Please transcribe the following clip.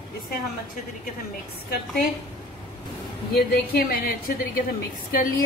इसे हम अच्छे तरीके से मिक्स करते हैं। ये देखिए मैंने अच्छे तरीके से मिक्स कर लिया।